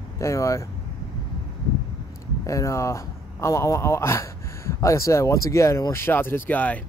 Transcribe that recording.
Anyway, and like I said, once again, I want to shout out to this guy.